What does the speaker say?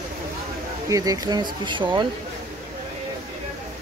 ये देख लें इसकी शॉल।